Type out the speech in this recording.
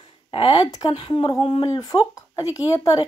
عاد كنحمرهم من الفوق. هذيك هي الطريقة.